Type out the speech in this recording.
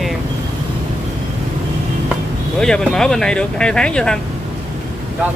Bữa giờ mình mở bên này được 2 tháng chưa Thanh?